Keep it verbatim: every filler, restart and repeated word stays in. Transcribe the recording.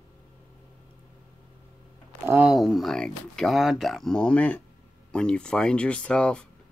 Oh my God, that moment when you find yourself.